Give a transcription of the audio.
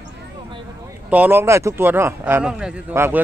ต่อรองได้ทุกตัวเนาะ ต่อรองได้ทุกตัว ฝากเบอร์